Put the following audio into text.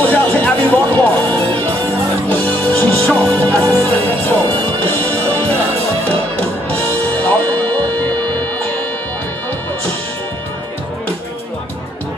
Goes out to Abby Marquardt. She's sharp as a stiletto.